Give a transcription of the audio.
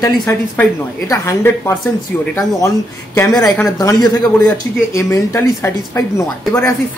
Mentally satisfied নয়, এটা 100% sure. এটা আমি অন ক্যামেরা এখানে দাঁড়িয়ে থেকে বলে যাচ্ছি যে এ মেন্টালি স্যাটিসফাইড নয়। এবারে আসি।